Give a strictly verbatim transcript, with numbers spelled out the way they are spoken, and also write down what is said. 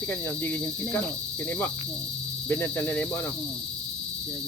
Kanino, hindi hindi Kinemo. Kinemo. Oo. Binenta nila mo ano? Oo.